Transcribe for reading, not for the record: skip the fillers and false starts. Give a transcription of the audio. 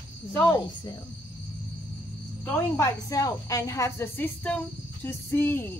So growing by itself and have the system to see.